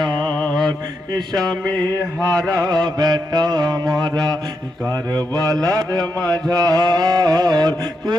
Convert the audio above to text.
স্বামী হারা বেটা মারা কারবালার মাঝার।